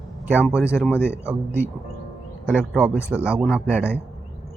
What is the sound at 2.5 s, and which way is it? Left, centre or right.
Speech, centre.